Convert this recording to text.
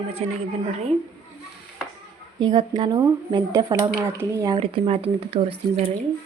ತುಂಬ ಚೆನ್ನಾಗಿದ್ದೀನಿ ಬರ್ರಿ. ಇವತ್ತು ನಾನು ಮೆಂತ್ಯ ಪಲಾವ್ ಮಾಡತ್ತೀನಿ. ಯಾವ ರೀತಿ ಮಾಡ್ತೀನಿ ಅಂತ ತೋರಿಸ್ತೀನಿ ಬರ್ರಿ.